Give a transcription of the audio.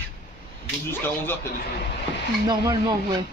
Jusqu'à 11h qu'il y a des Normalement, ouais.